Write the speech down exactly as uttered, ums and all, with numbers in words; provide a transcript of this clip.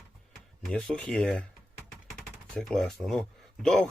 Не сухе. Це класно. Ну, довго.